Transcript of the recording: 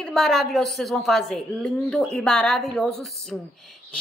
Maravilhoso que vocês vão fazer. Lindo e maravilhoso, sim.